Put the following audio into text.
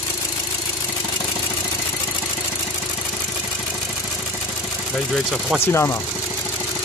Là, il doit être sur 3 cylindres.